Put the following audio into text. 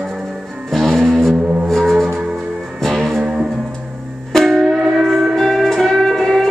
(no speech)